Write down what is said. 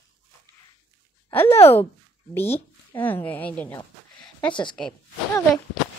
Hello, B. Okay, I don't know. Let's escape. Okay.